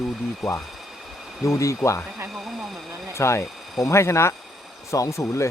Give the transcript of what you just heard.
ดูดีกว่า ดูดีกว่า ใครๆเขาก็มองแบบนั้นแหละ ใช่ ผมให้ชนะ 2-0 เลย